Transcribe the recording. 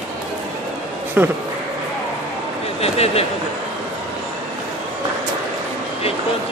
Nézd, nézd, nézd, nézd! Négy pont.